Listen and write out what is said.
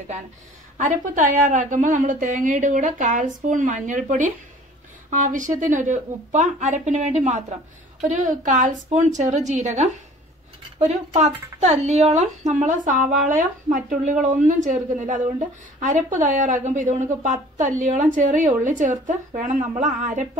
അരപ്പ് തയ്യാറാക്കുമ്പോൾ നമ്മൾ തേങ്ങയുടെ കൂടെ 1/4 സ്പൂൺ മഞ്ഞൾപ്പൊടി, ആവശ്യത്തിനൊരു ഉപ്പ്, അരപ്പിന് വേണ്ടി മാത്രം ഒരു 1/4 സ്പൂൺ ചെറുജീരകം, ഒരു 10 അല്ലിയോളം നമ്മൾ സവാളയോ മറ്റുള്ളികളോ ഒന്നും ചേർക്കുന്നില്ല. അതുകൊണ്ട് അരപ്പ് തയ്യാറാക്കുമ്പോൾ ഇതുകൊണ്ട് 10 അല്ലിയോളം ചെറിയ ഉള്ളി ചേർത്ത് വേണം നമ്മൾ അരപ്പ്.